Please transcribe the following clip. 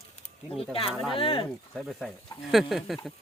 ที่มีตั้ง 5 ล้านเงินใช้ไปใส่